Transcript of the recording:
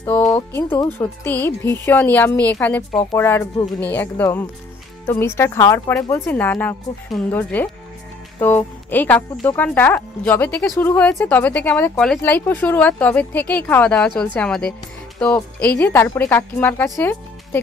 তো কিন্তু সত্যি ভীষণ ইয়াম্মি এখানে পকোড়ার ঘুগনি একদম। তো মিস্টার খাওয়ার পরে বলছে না না খুব সুন্দর রে। তো এই কাকুর দোকানটা যবে থেকে শুরু হয়েছে তবে থেকে আমাদের কলেজ লাইফও শুরু, আর তবে থেকেই খাওয়া দাওয়া চলছে আমাদের। তো এই যে তারপরে কাকিমার কাছে।